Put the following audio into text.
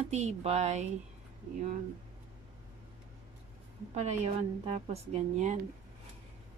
Matibay. Yun. Yun pala yun. Tapos, ganyan.